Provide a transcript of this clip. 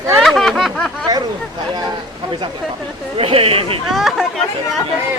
Kleru. Saya habis sampai. Ah, kasihan.